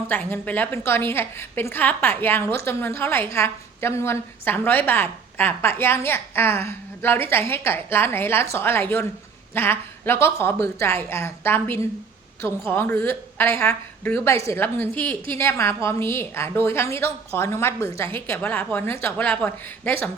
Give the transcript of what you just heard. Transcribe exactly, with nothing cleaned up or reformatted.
จ่ายเงินไปแล้วเป็นกรณีค่ะเป็นค่าปะยางรถจำนวนเท่าไหร่คะจำนวน สามร้อย บาทอ่าปะยางเนี่ยอ่าเราได้จ่ายให้กับร้านไหนร้านสออะไหล่ยนต์นะคะเราก็ขอเบิกจ่ายอ่าตามบิลส่งของหรืออะไรคะหรือใบเสร็จรับเงินที่ที่แนบมาพร้อมนี้อ่าโดยครั้งนี้ต้องขออนุมัติเบิกจ่ายให้แก่วราพรเนื่องจากวราพรได้สำ